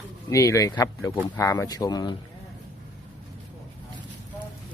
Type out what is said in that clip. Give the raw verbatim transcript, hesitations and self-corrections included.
นี่เลยครับ เดี๋ยวผมพามาชม